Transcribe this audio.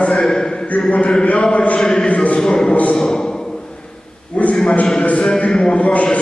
I upotrebljavat će ih za svoj posao. Uzimat će desetinu od vaše.